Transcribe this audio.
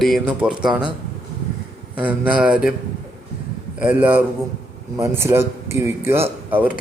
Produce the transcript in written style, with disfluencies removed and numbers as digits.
നിന്ന് പുറത്താണ് എന്ന കാര്യം എല്ലാവർക്കും മനസ്സിലാക്കി വയ്ക്കുക. അവർക്ക്.